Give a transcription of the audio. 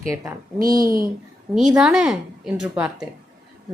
கேட்டான். நீ தானே என்று பார்த்தேன்.